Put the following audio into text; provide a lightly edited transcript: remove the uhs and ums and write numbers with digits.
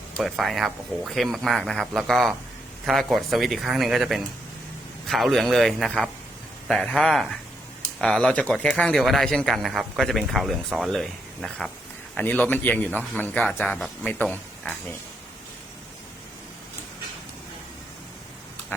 เปิดไฟนะครับโอ้โหเข้มมากๆนะครับ แล้วก็ถ้ากดสวิตช์อีกข้างหนึ่งก็จะเป็น ขาวเหลืองเลยนะครับ แต่ถ้า เราจะกดแค่ข้างเดียวก็ได้เช่นกันนะครับ ก็จะเป็นขาวเหลืองซ้อนเลยนะครับ อันนี้รถมันเอียงอยู่เนาะมันก็อาจจะแบบไม่ตรงอ่ะนี่